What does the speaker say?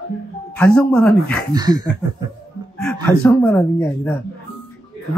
반성만 하는 게 아니라.